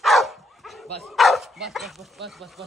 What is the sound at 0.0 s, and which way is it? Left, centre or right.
Dog, centre.